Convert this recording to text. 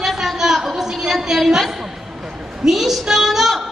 皆さんがお越しになっております。民主党の。